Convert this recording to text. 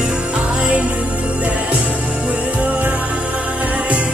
I knew that will I.